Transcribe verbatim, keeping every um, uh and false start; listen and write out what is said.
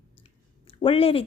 ಒಳ್ಳೆ ರೀತಿ.